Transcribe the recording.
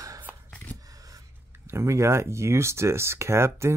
And we got Eustass, Captain